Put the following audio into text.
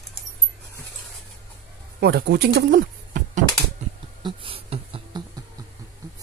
Wah, ada kucing teman-teman.